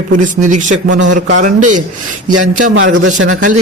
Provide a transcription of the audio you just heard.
Police निरीक्षक मनोहर कारंडे यांच्या मार्गदर्शनाखाली.